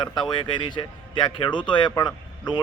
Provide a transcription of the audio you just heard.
કર્તાઓએ કરી છે. ત્યાં ખેડૂતોએ પણ ડુંગળી.